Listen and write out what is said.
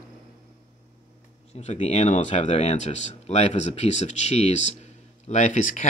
Seems like the animals have their answers. Life is a piece of cheese. Life is